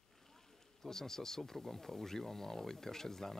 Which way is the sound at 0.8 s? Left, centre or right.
Centre.